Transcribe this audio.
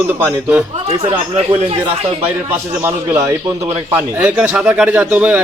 পর্যন্ত পানি। তো এছাড়া আপনারা কইলেন যে রাস্তার বাইরের পাশে যে মানুষগুলা এই পর্যন্ত অনেক পানি, এখানে সাঁতার কাটে যেতে হবে।